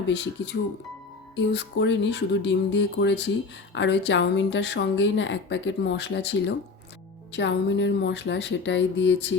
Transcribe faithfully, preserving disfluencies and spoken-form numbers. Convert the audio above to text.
বেশি কিছু ইউজ করিনি, শুধু ডিম দিয়ে করেছি। আর ওই চাউমিনটার সঙ্গেই না এক প্যাকেট মশলা ছিল, চাউমিনের মশলা, সেটাই দিয়েছি।